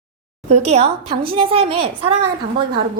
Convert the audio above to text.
볼게요. 당신의 삶을 사랑하는 방법이 바로.